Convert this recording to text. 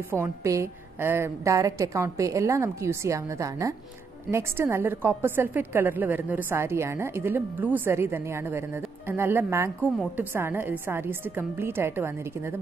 PhonePe, direct account pay എല്ലാം നമുക്ക് use ചെയ്യാവുന്നതാണ്. നെക്സ്റ്റ് നല്ലൊരു കോപ്പർ സൾഫേറ്റ് കളറിൽ വരുന്ന ഒരു സാരിയാണ്. ഇതിലും ബ്ലൂ സറി തന്നെയാണ് വരുന്നത്. നല്ല മാങ്കോ മോട്ടീവ്സ് ആണ് ഈ സാരീസ് കംപ്ലീറ്റ് ആയിട്ട് വന്നിരിക്കുന്നത്.